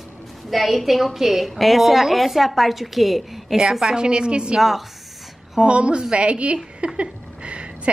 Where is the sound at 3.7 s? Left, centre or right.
Centre.